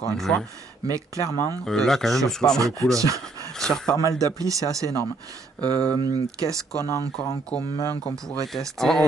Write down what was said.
Encore une fois, mais clairement, Là, quand même, sur le coup, là. Sur pas mal d'applis, c'est assez énorme. Qu'est-ce qu'on a encore en commun qu'on pourrait tester?